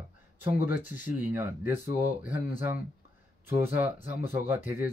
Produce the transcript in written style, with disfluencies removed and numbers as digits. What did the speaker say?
1972년 네스호 현상 조사 사무소가